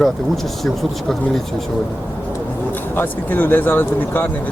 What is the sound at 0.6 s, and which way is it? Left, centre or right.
Speech, centre.